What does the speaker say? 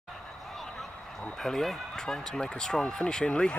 Montpellier trying to make a strong finish. Inley